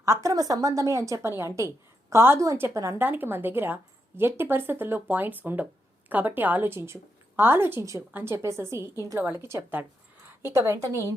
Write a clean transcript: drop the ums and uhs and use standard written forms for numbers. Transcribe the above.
అక్రమ సంబంధమే అని చెప్పని అంటే కాదు అని చెప్పని అనడానికి మన దగ్గర ఎట్టి పరిస్థితుల్లో పాయింట్స్ ఉండవు. కాబట్టి ఆలోచించు ఆలోచించు అని చెప్పేసేసి ఇంట్లో వాళ్ళకి చెప్తాడు. ఇక వెంటనే.